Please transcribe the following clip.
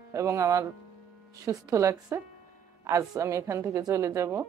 এবং আমার সুস্থ লাগছে। আজ আমি এখান থেকে চলে যাব।